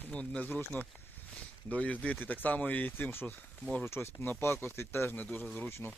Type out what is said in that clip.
Ну, незручно доїздити. Так само і цим, що можу щось напакостити, теж не дуже зручно.